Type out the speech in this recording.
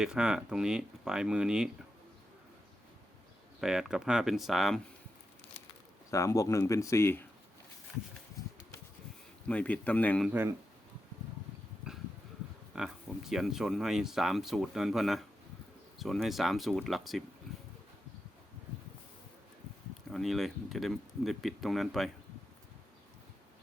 ข5ตรงนี้ปลายมือนี้8กับ5เป็น3 3บวก1เป็น4ไม่ผิดตำแหน่งเพื่อน อ่ะผมเขียนชนให้3สูตรนั่นเพื่อนนะ ชนให้3สูตรหลัก10อันนี้เลยจะได้ปิดตรงนั้นไป